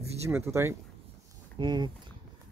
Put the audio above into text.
Widzimy tutaj.